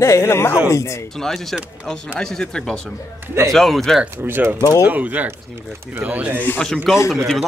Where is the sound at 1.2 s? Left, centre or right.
Centre.